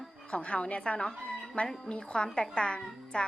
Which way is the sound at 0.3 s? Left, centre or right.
Left.